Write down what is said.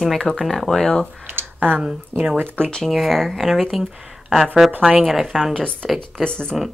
My coconut oil, you know, with bleaching your hair and everything. For applying it, I found this isn't